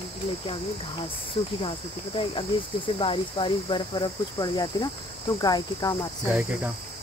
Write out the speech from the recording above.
लेके आ गई घास, सूखी घास होती है, पता है अभी जैसे बारिश बारिश बर्फ बर्फ कुछ पड़ जाती ना तो गाय के काम आता है। गाय के काम।